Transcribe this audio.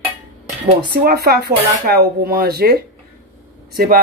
Bon, si w ap fè afè w lakay ou pou manje, se pa.